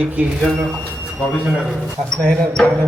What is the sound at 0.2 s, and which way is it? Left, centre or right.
Speech, right.